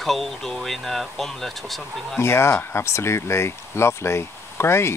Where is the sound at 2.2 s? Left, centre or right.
Left.